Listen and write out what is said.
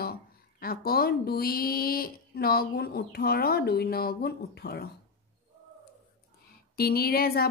আকৌ 2 9 গুণ 18, 2 9 গুণ 18। তিনিৰে যাব।